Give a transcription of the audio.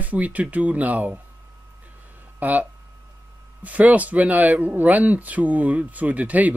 We to do now? First, when I run to the table,